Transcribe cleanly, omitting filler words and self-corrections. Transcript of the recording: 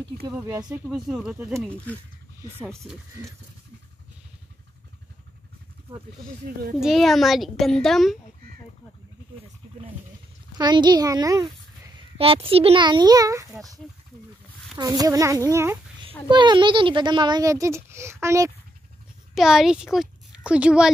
क्योंकि भाभी ऐसे की भी ज़रूरत है धनिया की, इस साइड से देखते हैं, भाभी को भी ज़रूरत है। ये हमारी गंदम। I think शायद भाभी ने भी कोई रेसिपी बनानी है। हाँ जी है ना, रेसिपी बनानी है। रेसिपी? हाँ जी बनानी है, पर हमें तो नहीं पता। मामा कहते थे हमने एक प्यारी सी कोई खुशबू।